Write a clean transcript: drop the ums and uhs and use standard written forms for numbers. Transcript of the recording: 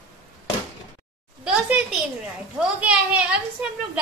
2 से 3 मिनट हो गया है। अब इसे हम लोग